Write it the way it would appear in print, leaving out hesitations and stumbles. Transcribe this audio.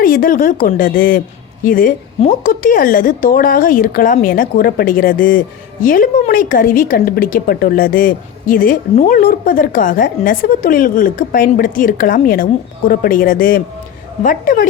இதழ்கள் கொண்டது. இது மூக்குத்தி அல்லது தோடாக இருக்கலாம் என கூறப்படுகிறது. எலும்பு முனை கருவி கண்டுபிடிக்கப்பட்டுள்ளது. இது நூல் நூற்பதற்காக நெசவு தொழில்களுக்கு பயன்படுத்தி இருக்கலாம் எனவும் கூறப்படுகிறது. வட்ட.